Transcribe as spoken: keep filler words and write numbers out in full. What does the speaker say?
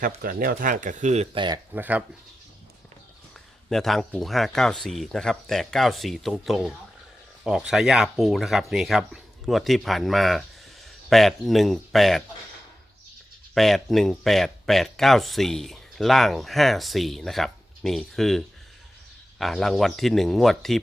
ครับก็แนวทางก็คือแตกนะครับ แนวทางปู่ห้าเก้าสี่นะครับ แตกเก้าสี่ตรงๆ ออกสายาปูนะครับนี่ครับงวดที่ผ่านมา แปด หนึ่ง แปด แปด หนึ่ง แปด แปด เก้า สี่ ล่าง ห้า สี่ นะครับ นี่คือ อ่ารางวัลที่ หนึ่ง งวดที่